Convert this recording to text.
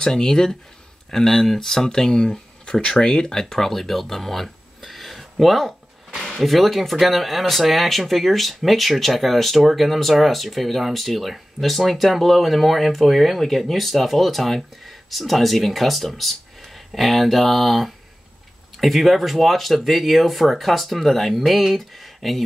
I needed, and then something for trade, I'd probably build them one. Well, if you're looking for Gundam MSI action figures, make sure to check out our store, Gundamsrus, your favorite arms dealer. There's a link down below in the more info area, and we get new stuff all the time, sometimes even customs. And if you've ever watched a video for a custom that I made, and you